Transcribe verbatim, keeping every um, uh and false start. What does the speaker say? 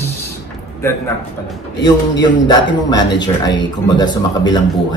Dead na pala. Yung, yung dati mong manager ay kumbaga sumakabilang buhay.